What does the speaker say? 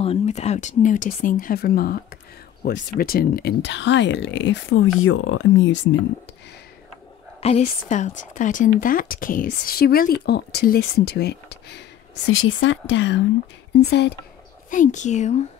On without noticing her remark, was written entirely for your amusement. Alice felt that in that case she really ought to listen to it, so she sat down and said, "Thank you."